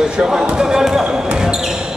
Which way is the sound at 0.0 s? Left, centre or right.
Centre.